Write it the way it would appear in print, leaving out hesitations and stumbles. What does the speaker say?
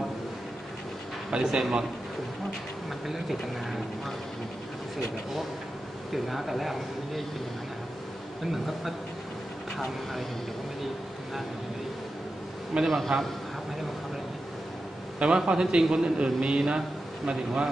ปฏิเสธหมด ผมว่ามันเป็นเรื่องเจตนาผมว่าปฏิเสธอะเพราะว่าเจตนาแต่แรกมันไม่ได้เป็นอย่างนั้นนะครับมันเหมือนกับว่า ทำอะไรอย่างเดียวก็ไม่ได้นั่นไม่ได้ ไม่ได้บังคับ ครับไม่ได้บังคับอะไรอย่างเงี้ย แต่ว่าข้อเท็จจริงคนอื่น ๆมีนะหมายถึงว่า